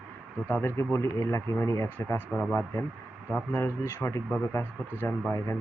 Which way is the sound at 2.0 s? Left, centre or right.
Left.